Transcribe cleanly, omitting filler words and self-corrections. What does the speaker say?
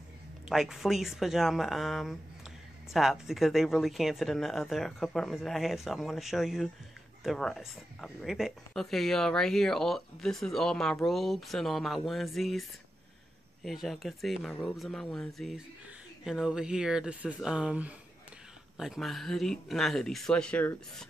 like fleece pajama tops, because they really can't fit in the other compartments that I have. So I'm going to show you the rest. I'll be right back. Okay, y'all, right here, this is all my robes and all my onesies. As y'all can see, my robes and my onesies. And over here, this is like my hoodie, not hoodie, sweatshirts.